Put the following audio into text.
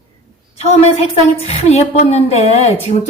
처음에 색상이 참 예뻤는데 지금